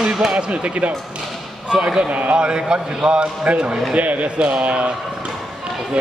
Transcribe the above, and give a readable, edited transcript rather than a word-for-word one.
People asked me to take it out. So I got Oh, you got that already. Yeah, there's a.